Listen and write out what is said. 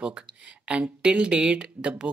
book. And till date, the book